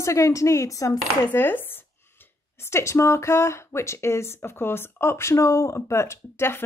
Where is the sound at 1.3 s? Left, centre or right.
Left.